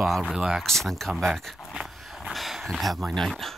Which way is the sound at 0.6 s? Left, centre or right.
Centre.